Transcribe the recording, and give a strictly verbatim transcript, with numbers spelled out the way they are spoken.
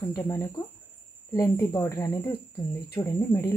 అంటే మనకు length border అనేది వస్తుంది. చూడండి, మిడిల్.